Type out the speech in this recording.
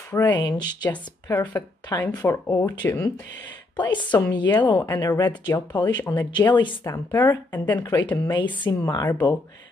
French, just perfect time for autumn. Place some yellow and a red gel polish on a jelly stamper and then create a messy marble.